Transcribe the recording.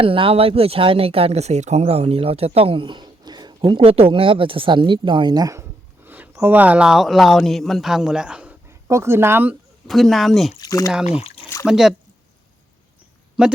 น้ำไว้เพื่อใช้ในการเกษตรของเรานี่เราจะต้อง ผมกลัวตกนะครับอาจจะสั่นนิดหน่อยนะ เพราะว่าราวนี่มันพังหมดแล้ว ก็คือน้ำพื้นน้ำนี่ มันจะ